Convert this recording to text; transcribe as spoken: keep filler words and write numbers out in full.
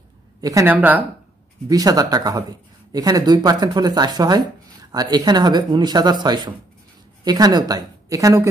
এখানে আমরা বিশ হাজার টাকা হবে, এখানে দুই পার্সেন্ট হলে চারশো হয়, আর এখানে হবে উনিশ হাজার ছয়শো। এখানেও তাই, এখানেও।